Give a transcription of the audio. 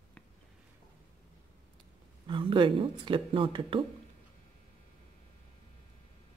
Round കഴിഞ്ഞു, slip നോട്ടിട്ടു.